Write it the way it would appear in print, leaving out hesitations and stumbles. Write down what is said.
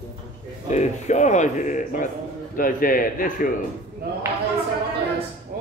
Deixou, Rogério. Rogério, deixou. Não, aí só bota essa.